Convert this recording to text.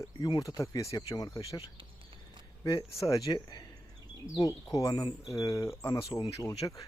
Yumurta takviyesi yapacağım arkadaşlar. Ve sadece bu kovanın anası olmuş olacak.